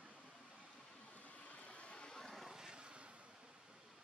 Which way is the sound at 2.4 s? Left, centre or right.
Centre.